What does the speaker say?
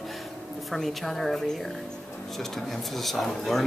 from each other every year. It's just an emphasis on learning.